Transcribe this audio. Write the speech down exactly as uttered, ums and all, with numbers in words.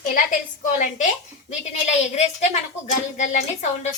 ఎలా తెలుసుకోవాలంటే వీటిని ఇలా ఎగరేస్తే మనకు గల్ గల్ అని సౌండ్.